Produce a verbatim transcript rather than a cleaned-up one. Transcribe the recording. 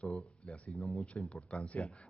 Le asigno mucha importancia. Sí.